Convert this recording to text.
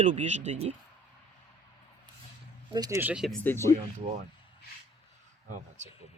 Lubisz dyni? Myślisz, że się wstydzi? Moją dłoń. Zobacz, jak.